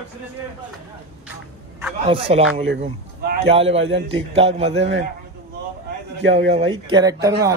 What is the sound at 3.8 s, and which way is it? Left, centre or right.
Speech, right.